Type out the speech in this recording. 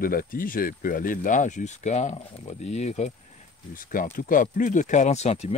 De la tige, et peut aller là jusqu'à, on va dire, jusqu'à en tout cas plus de 40 cm.